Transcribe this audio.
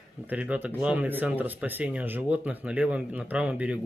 Это, ребята, главный центр спасения животных на правом берегу.